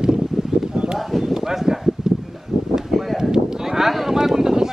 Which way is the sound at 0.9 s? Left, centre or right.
Centre.